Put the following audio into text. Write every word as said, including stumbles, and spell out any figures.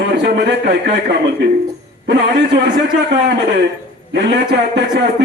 वर्षामध्ये काय काय कामं केली, पण अडीच वर्षाच्या काळामध्ये जिल्ह्याचे अध्यक्ष असतील.